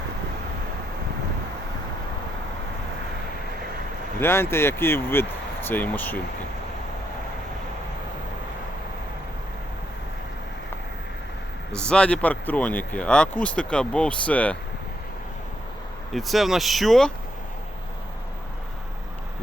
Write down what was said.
Гляньте, який вид цієї машинки. Ззаді парктроніки, а акустика Bose. І це в нас що?